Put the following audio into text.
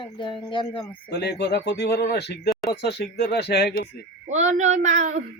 গ্যাঞ্জাম হচ্ছে। তাহলে এই কথা ক্ষতি পারো না, শিখদের বাচ্চা শিখদেররা শেখাই গেছে। ও ওই মা।